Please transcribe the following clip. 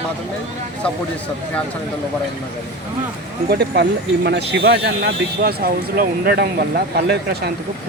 మాత్రమే సపోర్ట్ చేస్తారు ఫ్యాన్స్ అని ఎవరైనా కానీ. ఇంకోటి మన శివాజీ అన్న బిగ్ బాస్ హౌస్లో ఉండడం వల్ల పల్లవి ప్రశాంత్కు.